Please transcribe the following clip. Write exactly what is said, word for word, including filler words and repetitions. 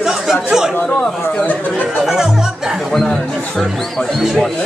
Not be good. I don't want that. It went on a new shirt we punched.